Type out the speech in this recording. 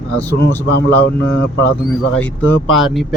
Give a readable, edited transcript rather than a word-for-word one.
सुनूस balm लावून पळा तुम्ही. बघा, इथं पाणी.